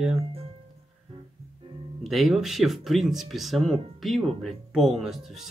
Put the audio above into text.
Да и вообще, в принципе, само пиво, блядь, полностью.